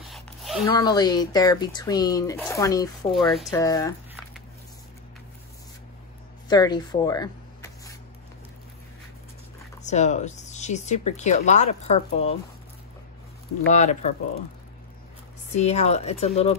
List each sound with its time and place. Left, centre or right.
0.1 s speech: centre
6.5 s a sound: centre
9.8 s speech: centre
13.7 s speech: centre
15.5 s speech: centre